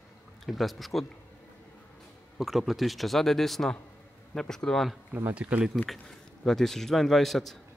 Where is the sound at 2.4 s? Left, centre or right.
Centre.